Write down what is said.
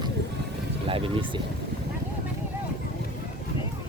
หลายเป็นพิเศษ